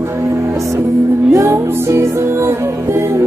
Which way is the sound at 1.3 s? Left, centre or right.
Right.